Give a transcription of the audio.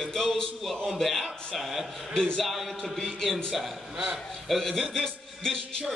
That those who are on the outside desire to be inside. This church.